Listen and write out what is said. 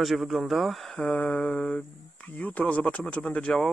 Razie wygląda. Jutro zobaczymy, czy będę działał.